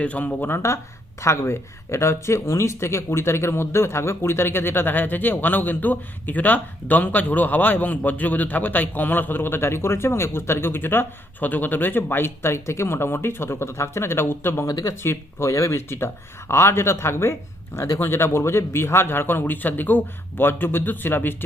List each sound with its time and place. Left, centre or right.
0.0 s speech: left
0.5 s speech: left